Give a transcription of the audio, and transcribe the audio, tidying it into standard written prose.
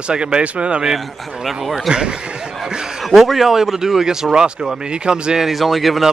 Second baseman. I mean, whatever works, right? What were y'all able to do against Orosco? I mean, he comes in, he's only given up